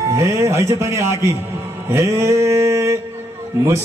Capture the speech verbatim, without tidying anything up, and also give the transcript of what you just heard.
हे हैजे तनी आकी हे।